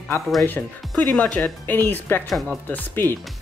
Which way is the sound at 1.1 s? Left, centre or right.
Left.